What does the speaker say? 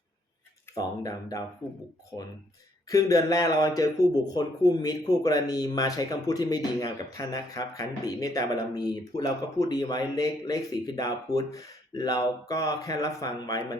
สองดาวดาวคู่บุคคล ครึ่งเดือนแรกเราเจอคู่บุคคลคู่มิตรคู่กรณีมาใช้คำพูดที่ไม่ดีงามกับท่านนะครับ ขันติเมตตาบารมีพูดเราก็พูดดีไว้เลข4คือดาวพุธเราก็แค่รับฟังไว้มัน